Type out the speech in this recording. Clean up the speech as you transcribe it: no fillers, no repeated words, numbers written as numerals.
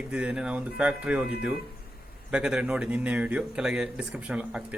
ತೆಗೆದಿದ್ದೇನೆ. ನಾವೊಂದು ಫ್ಯಾಕ್ಟ್ರಿ ಹೋಗಿದ್ದೆವು. ಬೇಕಾದರೆ ನೋಡಿ ನಿನ್ನೆ ವಿಡಿಯೋ, ಕೆಳಗೆ ಡಿಸ್ಕ್ರಿಪ್ಷನ್ ಹಾಕ್ತೇನೆ.